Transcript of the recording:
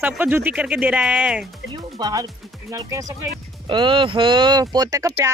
सबको जूती करके दे रहा है। बाहर नलके। ओहो, पोते का प्यार।